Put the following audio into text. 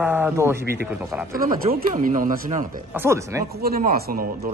どう響いてくるのかなという。ただまあ条件はみんな同じなので。あ、そうですね。まあ、ここでまあそのド